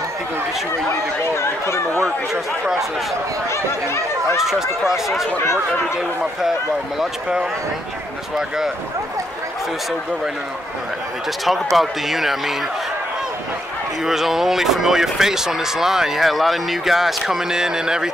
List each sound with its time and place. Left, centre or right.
0.8 s speech: left
3.4 s speech: left
4.4 s a man's voice: centre
7.0 s speech: centre
11.4 s a man's voice: centre
14.0 s speech: centre